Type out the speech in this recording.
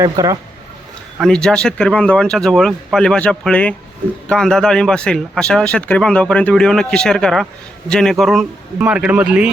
करा आणि ज्या शेतकरी बांधवांच्या जवळ पालेभाज्या, फळे, कांदा, डाळिंब असेल अशा शेतकरी बांधवापर्यंत व्हिडिओ नक्की शेअर करा, जेणेकरून मार्केटमधली.